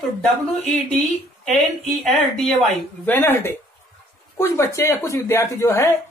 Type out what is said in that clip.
तो WEDNESDAY, Wednesday. कुछ बच्चे या कुछ विद्यार्थी जो है